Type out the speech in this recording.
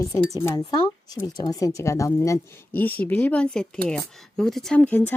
1cm면서 11.5cm가 넘는 21번 세트예요. 이것도 참 괜찮.